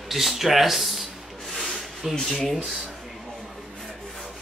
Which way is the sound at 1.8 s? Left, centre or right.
Centre.